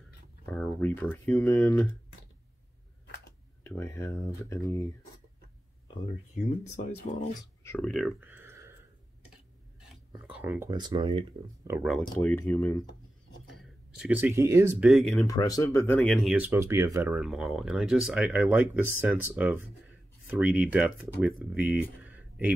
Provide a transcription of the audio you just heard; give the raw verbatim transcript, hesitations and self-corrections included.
Our Reaper human. Do I have any other human-sized models? Sure we do. Our Conquest Knight, a Relic Blade human. So you can see he is big and impressive, but then again, he is supposed to be a veteran model. And I just, I, I like the sense of three D depth with the A